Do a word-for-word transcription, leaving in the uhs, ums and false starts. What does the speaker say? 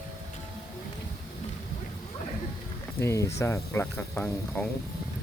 นี่ซากปรักหักพังของ